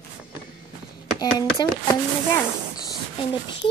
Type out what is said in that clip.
And some on the ground. And the